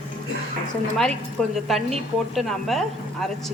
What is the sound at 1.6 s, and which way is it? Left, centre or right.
Speech, centre.